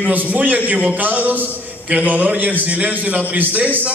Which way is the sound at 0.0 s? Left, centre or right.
Right.